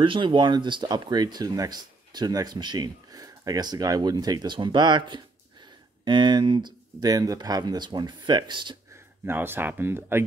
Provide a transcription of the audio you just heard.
Originally wanted this to upgrade to the next machine. I guess the guy wouldn't take this one back, and they ended up having this one fixed. Now it's happened again.